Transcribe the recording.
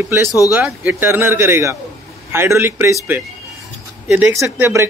Replace होगा, ये Turner करेगा हाइड्रोलिक प्रेस पे। ये देख सकते हैं ब्रेक।